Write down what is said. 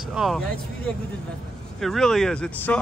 Oh. Yeah, it's really a good investment. It really is. It's so.